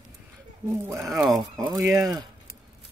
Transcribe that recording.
Wow. Oh yeah.